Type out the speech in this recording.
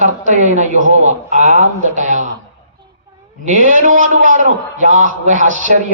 కర్త అయిన యెహోవా, I am that I am, నేను అనువాడను, యాహ్వే అషర్.